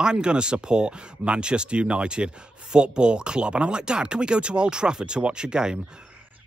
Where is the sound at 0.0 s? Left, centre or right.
Right.